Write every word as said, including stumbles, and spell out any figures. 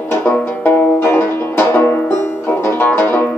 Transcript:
(no speech)